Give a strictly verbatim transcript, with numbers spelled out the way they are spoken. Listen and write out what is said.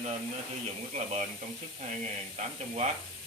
Nên nó sử dụng rất là bền, công suất hai nghìn tám trăm oát.